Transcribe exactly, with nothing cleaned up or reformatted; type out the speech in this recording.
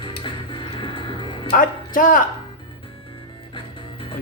아차!